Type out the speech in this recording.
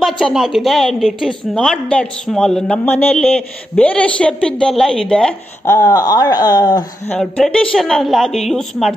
ಚೆನ್ನಾಗಿದೆ and it is not that small. ನಮ್ಮ ಮನೆಯಲ್ಲಿ ಬೇರೆ ಶೇಪಿದ್ದೆಲ್ಲ ಇದೆ, ಟ್ರೆಡಿಷನಲ್ ಆಗಿ ಯೂಸ್ ಮಾಡ್ತಾರೆ.